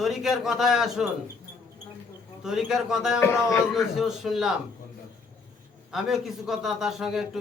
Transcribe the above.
তরিকার কথায় আসুন। তরিকার কথায় আমরা ওয়াজ নসিহত শুনলাম, আমিও কিছু কথা তার সঙ্গে একটু।